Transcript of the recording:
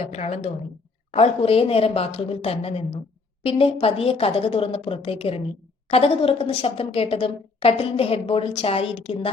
വെപ്രാളം തോന്നി. അവൾ കുറേ നേരം ബാത്റൂമിൽ തന്നെ നിന്നു. പിന്നെ പതിയെ കതക് തുറന്ന് പുറത്തേക്കിറങ്ങി. കതക് തുറക്കുന്ന ശബ്ദം കേട്ടതും കട്ടിലിന്റെ ഹെഡ്ബോർഡിൽ ചാരിയിരിക്കുന്ന